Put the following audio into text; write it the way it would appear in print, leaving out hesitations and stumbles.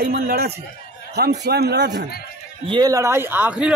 मन लड़त है, हम स्वयं लड़त हैं। ये लड़ाई आखिरी।